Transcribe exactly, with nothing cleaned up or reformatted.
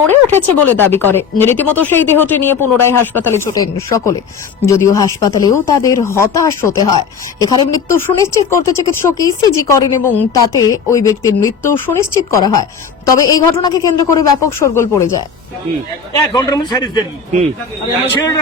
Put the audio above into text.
নড়ে উঠেছে বলে দাবি করে। রীতিমতো সেই দেহটি নিয়ে পুনরায় হাসপাতালে ছোটেন সকলে। যদিও হাসপাতালেও তাদের হতাশ হতে হয়। এখানে মৃত্যু সুনিশ্চিত করতে চিকিৎসক ইসিজি করেন এবং তাতে ওই ব্যক্তির মৃত্যু সুনিশ্চিত করা হয়। তবে এই ঘটনাকে কেন্দ্র করে ব্যাপক শোরগোল পড়ে যায়। এক ঘন্টার মধ্যে সারিয়ে দেন। ছেলেটা।